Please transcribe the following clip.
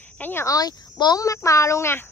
Cả nhà ơi, 4 mắt bo luôn nè.